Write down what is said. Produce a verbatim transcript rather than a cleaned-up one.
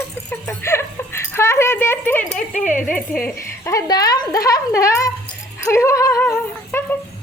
अरे देते देते देते, अरे दम दम दम.